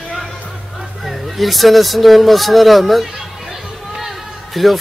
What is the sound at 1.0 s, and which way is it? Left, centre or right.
Speech, centre.